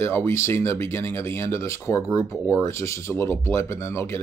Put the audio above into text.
Are we seeing the beginning of the end of this core group, or is this just a little blip and then they'll get